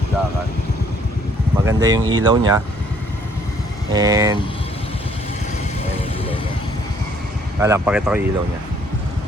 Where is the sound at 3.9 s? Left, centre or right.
Centre.